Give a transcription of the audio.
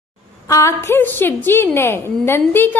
आखिर शिवजी ने नंदी का